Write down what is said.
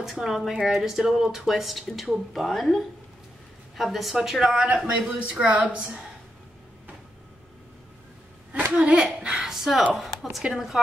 What's going on with my hair? I just did a little twist into a bun. Have this sweatshirt on, my blue scrubs. That's about it. So let's get in the car.